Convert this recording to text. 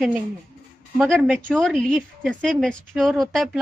नहीं है, मगर मैच्योर लीफ जैसे मैच्योर होता है।